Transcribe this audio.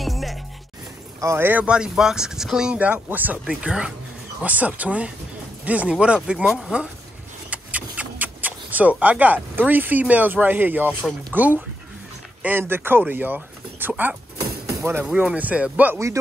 Everybody box is cleaned out. What's up, big girl? What's up, twin? Disney, what up, big mama, huh? So I got three females right here, y'all, from Goo and Dakota, y'all. Whatever, we don't even say it, but we do.